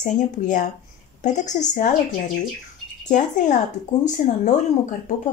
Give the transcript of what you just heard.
Ξένια πουλιά πέταξε σε άλλο κλαρί και άθελα απεικόνισε έναν ώριμο καρπό.